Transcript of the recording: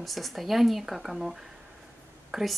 Состоянии, как оно красиво.